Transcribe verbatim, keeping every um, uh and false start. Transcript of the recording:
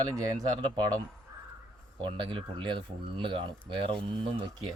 എന്നാലും ജയൻ സാറിന്റെ പടം ഉണ്ടെങ്കിൽ പുള്ളി അത് ഫുള്ള് കാണും, വേറെ ഒന്നും വെക്കുക.